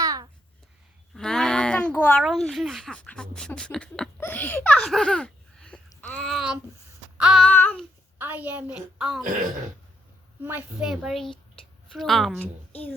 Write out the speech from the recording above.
হ্যাঁ। গরম না। I am a My favorite fruit um. Is.